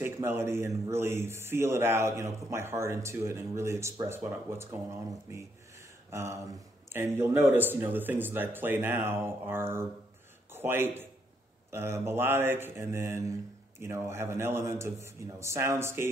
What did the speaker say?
Take melody and really feel it out, you know, put my heart into it and really express what's going on with me. And you'll notice, you know, the things that I play now are quite melodic, and then, you know, have an element of, you know, soundscape.